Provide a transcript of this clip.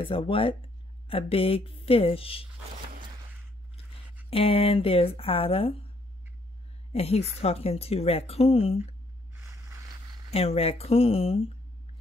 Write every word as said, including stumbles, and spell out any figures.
A what? A big fish. And there's Otter, and he's talking to Raccoon, and Raccoon.